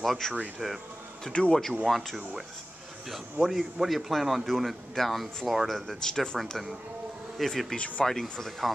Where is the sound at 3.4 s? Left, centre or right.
Centre.